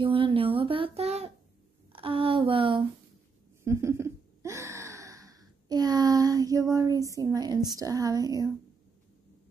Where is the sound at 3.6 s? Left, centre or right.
Centre.